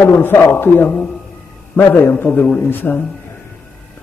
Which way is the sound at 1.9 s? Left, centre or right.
Left.